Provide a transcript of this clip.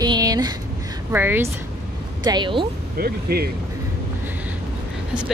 In Rosedale. Burger King. There's a